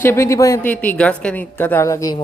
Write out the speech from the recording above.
Siyempre, hindi ba yung titigas? Katalagay mo.